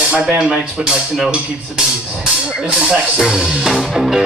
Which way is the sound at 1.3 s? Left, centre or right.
Centre.